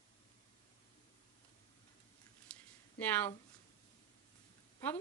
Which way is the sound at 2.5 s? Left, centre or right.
Centre.